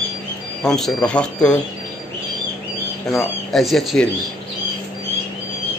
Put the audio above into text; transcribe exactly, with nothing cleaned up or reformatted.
Hamısı rahatdır. Yəni əziyyət vermir.